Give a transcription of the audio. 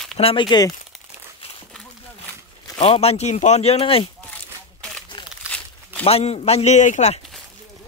ថ្នាំអីគេ? អូ បាញ់ជីអំប៉នយើងហ្នឹងអី បាញ់លាយអីខ្លះ?